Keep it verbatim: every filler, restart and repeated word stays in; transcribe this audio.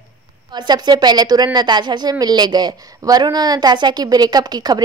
और सबसे पहले तुरंत नताशा से मिलने गए। वरुण और नताशा की ब्रेकअप की खबरें।